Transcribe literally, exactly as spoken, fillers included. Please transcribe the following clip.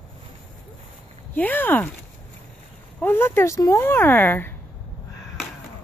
Yeah. Oh, look, there's more.